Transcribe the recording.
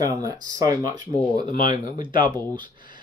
Found that so much more at the moment with doubles.